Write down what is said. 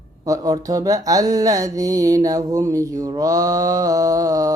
অর্থ হবে আল্লাযীনা হুম।